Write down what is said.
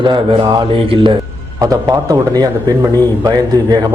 வேற ஆளே இல்லை. அதை பார்த்த உடனே அந்த பெண்மணி பயந்து வேகமாக.